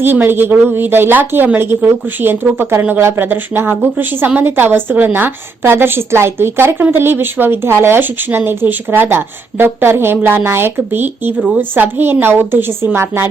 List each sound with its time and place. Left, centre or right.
0.0 s a woman's voice: right